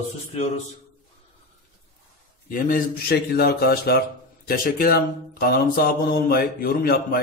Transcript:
Süslüyoruz. Yemeğimiz bu şekilde arkadaşlar. Teşekkür ederim. Kanalımıza abone olmayı, yorum yapmayı.